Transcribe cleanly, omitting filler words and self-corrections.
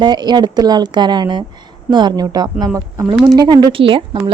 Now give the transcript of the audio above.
ഈ അടുത്തുള്ള ആൾക്കാരാണ് എന്ന് പറഞ്ഞു കേട്ടോ. നമ്മൾ മുന്നേ കണ്ടിട്ടില്ല. നമ്മൾ.